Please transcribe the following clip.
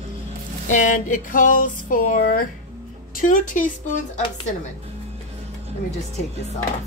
And it calls for 2 teaspoons of cinnamon. Let me just take this off.